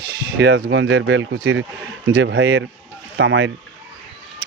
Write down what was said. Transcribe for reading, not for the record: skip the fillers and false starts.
সিরাজগঞ্জের বেলকুচির যে ভাইয়ের তামাইর।